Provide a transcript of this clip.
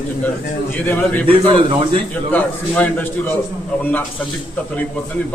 చెప్పారు. ఏదేమైనా రేపు ఈ యొక్క సినిమా ఇండస్ట్రీలో ఉన్న సందిగ్ధత తొలగిపోతుందని.